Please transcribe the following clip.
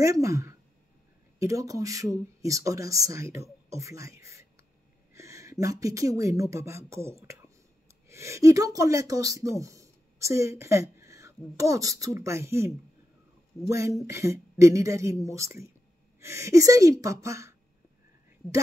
Rema, e don come show his other side of life. Na pikin wey know Baba God. E don come let us know say God stood by him when they needed him mostly. He said him papa.